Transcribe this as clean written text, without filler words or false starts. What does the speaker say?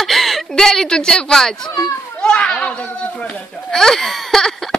Deli, tu ce faci? Cu picioarele așa.